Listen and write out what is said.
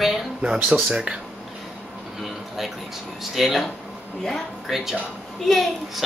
No, I'm still sick. Likely excuse. Daniel? Yeah? Great job. Yay!